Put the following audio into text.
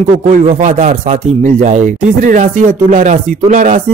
उनको कोई वफादार साथी मिल जाए। तीसरी राशि है तुला राशि। तुला राशि।